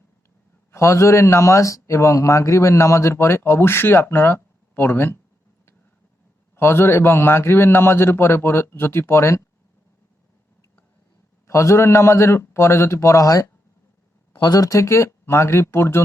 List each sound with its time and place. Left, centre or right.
0.7 s a man's voice: left
6.6 s a man's voice: left
11.4 s a man's voice: left